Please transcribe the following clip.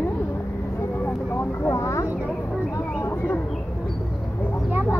Quoi?